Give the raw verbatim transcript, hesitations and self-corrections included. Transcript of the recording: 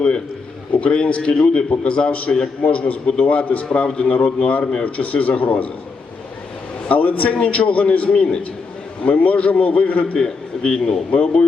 Українські люди, показавши, як можна збудувати справді народну армію в часи загрози. Але це нічого не змінить. Ми можемо виграти війну. Ми обов'язково.